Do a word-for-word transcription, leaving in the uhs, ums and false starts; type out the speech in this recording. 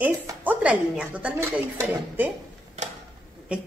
Es otra línea totalmente diferente.